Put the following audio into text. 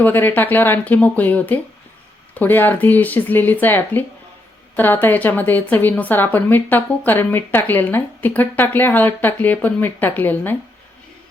वगैरे टाकल्यावर आणखी मोकळी होते. थोडी अर्धी शिजलेलीच आहे आपली. तर आता याच्यामध्ये चवीनुसार आपण मीठ टाकू, कारण मीठ टाकलेलं नाही. तिखट टाकले, हळद टाकली आहे, पण मीठ टाकलेलं नाही.